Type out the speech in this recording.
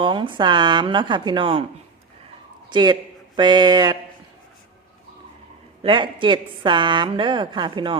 23 นะคะพี่น้อง 78 และ 73 เด้อค่ะพี่น้อง